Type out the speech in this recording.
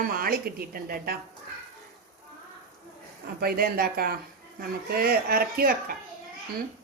മാളി കിട്ടിയിട്ടുണ്ട് കേട്ടോ. അപ്പോൾ ഇതെന്താക്കാം, നമുക്ക് ഇറക്കി വെക്കാം.